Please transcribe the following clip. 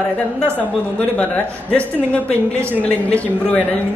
ഇതെന്താ സംഭവം ഒന്നുകൂടി പറഞ്ഞാൽ ജസ്റ്റ് നിങ്ങൾ ഇപ്പോൾ ഇംഗ്ലീഷ്, നിങ്ങൾ ഇംഗ്ലീഷ് ഇമ്പ്രൂവ് ചെയ്യണം.